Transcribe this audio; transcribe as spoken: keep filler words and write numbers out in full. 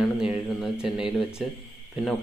നേരിടുന്നത് ചെന്നൈയിൽ വെച്ച്. പിന്നെ.